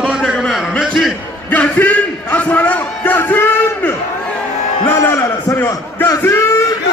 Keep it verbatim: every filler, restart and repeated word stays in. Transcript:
بعض يا جماعة، ماشي؟ جاهزين؟ اسمع، لا جاهزين؟ لا لا لا لا، ثانية واحدة، جاهزين؟